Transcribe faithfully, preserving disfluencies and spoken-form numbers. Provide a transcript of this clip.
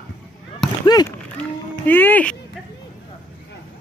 Wih. Ih.